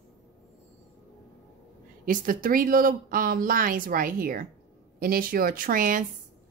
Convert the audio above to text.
It's the three little lines right here. And it's your trans.